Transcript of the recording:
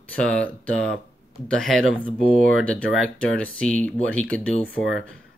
to the head of the board, the director, to see what he could do for